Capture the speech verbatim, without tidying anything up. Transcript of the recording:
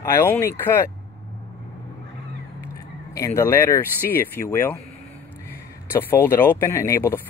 I only cut in the letter C, if you will, to fold it open and able to